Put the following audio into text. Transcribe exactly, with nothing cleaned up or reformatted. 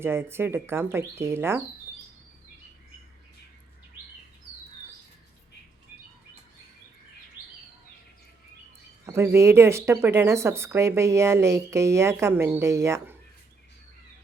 വിചാരിച്ച് എടുക്കാൻ പറ്റിയില്ല. അപ്പോൾ വീഡിയോ ഇഷ്ടപ്പെടണ സബ്സ്ക്രൈബ് ചെയ്യുക, ലൈക്ക് ചെയ്യുക, കമൻറ്റ് ചെയ്യുക.